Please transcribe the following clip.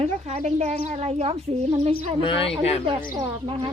เขาขายแดงๆอะไรย้อมสีมันไม่ใช่นะคะ ไม่ อันนี้แบบ ค่ะไม่ กรอบนะคะ